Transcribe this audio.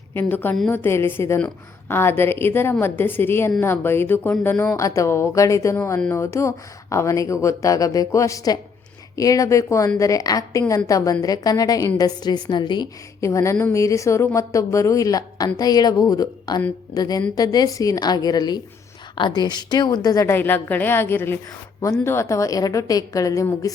ಎಂದು ಕಣ್ಣು ತೇಲಿಸಿದನು. ಆದರೆ ಇದರ ಮಧ್ಯೆ ಸಿರಿಯನ್ನ ಬೈದುಕೊಂಡನೋ ಅಥವಾ ಹೊಗಳಿದನೋ ಅನ್ನೋದು ಅವನಿಗೆ ಗೊತ್ತಾಗಬೇಕು ಅಷ್ಟೆ. ಹೇಳಬೇಕು ಅಂದರೆ ಆ್ಯಕ್ಟಿಂಗ್ ಅಂತ ಬಂದರೆ ಕನ್ನಡ ಇಂಡಸ್ಟ್ರೀಸ್ನಲ್ಲಿ ಇವನನ್ನು ಮೀರಿಸೋರು ಮತ್ತೊಬ್ಬರು ಇಲ್ಲ ಅಂತ ಹೇಳಬಹುದು. ಅದೆಂಥದ್ದೇ ಸೀನ್ ಆಗಿರಲಿ, ಅದೆಷ್ಟೇ ಉದ್ದದ ಡೈಲಾಗ್ಗಳೇ ಆಗಿರಲಿ, ಒಂದು ಅಥವಾ ಎರಡು ಟೇಕ್ಗಳಲ್ಲಿ ಮುಗಿಸಿ.